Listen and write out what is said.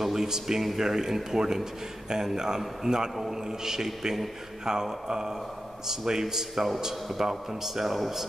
Beliefs being very important and not only shaping how slaves felt about themselves.